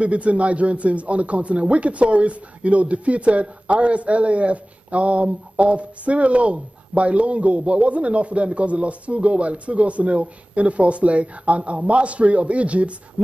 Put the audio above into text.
Beating Nigerian teams on the continent. Wicked Tourists, you know, defeated RSLAF of Sierra Leone by lone goal, but it wasn't enough for them because they lost 2 goals by 2-0 in the first leg, and our mastery of Egypt.